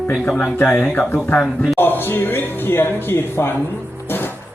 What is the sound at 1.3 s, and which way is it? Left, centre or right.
Speech, centre.